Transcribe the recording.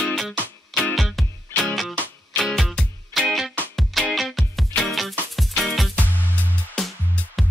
(no speech)